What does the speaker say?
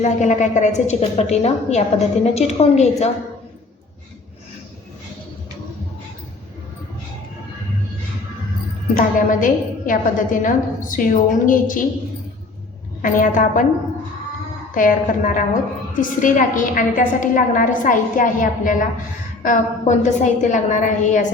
धाग्याला काय करायचं, चिकटपट्टीनं या पद्धतीनं चिटकवून घ्यायचं. धाग्यामध्ये या पद्धतीनं सुई ओवून घ्यायची आणि आता आपण तयार करणार आहोत तिसरी राखी. आणि त्यासाठी लागणारं साहित्य आहे आपल्याला, कोणतं साहित्य लागणार आहे यासाठी.